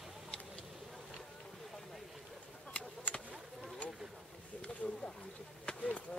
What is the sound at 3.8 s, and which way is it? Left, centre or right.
Boat, left.